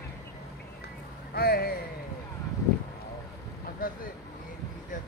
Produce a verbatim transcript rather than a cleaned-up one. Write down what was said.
哎，好，啊，可是你你的。